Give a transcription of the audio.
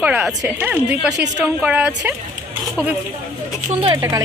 করা আছে, হ্যাঁ, দুই পাশে স্টোন করা আছে, খুবই সুন্দর একটা কালেকশন।